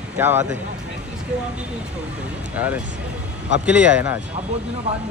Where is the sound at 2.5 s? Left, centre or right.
Centre.